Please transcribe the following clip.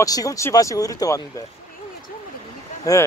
막 시금치 마시고 이럴 때 왔는데. 여기 전물이 예.